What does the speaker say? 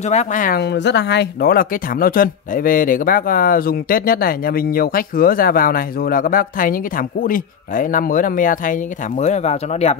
Cho bác mã hàng rất là hay, đó là cái thảm lau chân. Đấy, về để các bác dùng Tết nhất này, nhà mình nhiều khách khứa ra vào này, rồi là các bác thay những cái thảm cũ đi. Đấy, năm mới năm me thay những cái thảm mới vào cho nó đẹp.